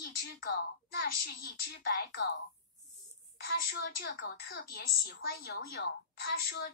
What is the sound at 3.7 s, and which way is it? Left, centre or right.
Speech, left.